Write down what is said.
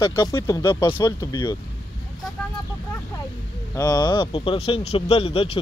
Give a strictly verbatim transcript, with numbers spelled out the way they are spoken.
Так копытом, да, по асфальту бьет. Так она попрошайничает. А, попрошайничает, чтоб дали, да, что?